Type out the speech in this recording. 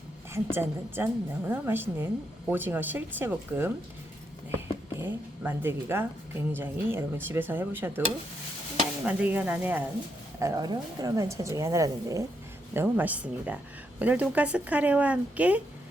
단짠단짠 너무너무 맛있는 오징어 실채볶음. 네, 이게 만들기가 굉장히 여러분 집에서 해보셔도 굉장히 만들기가 난해한 어려운 그런 반찬 중에 하나라는데 너무 맛있습니다. 오늘 돈가스 카레와 함께.